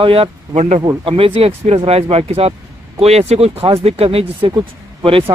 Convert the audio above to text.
यार wonderful amazing experience रहा इस बाइक के साथ, कोई ऐसी कोई खास दिक्कत नहीं जिससे कुछ परेशान।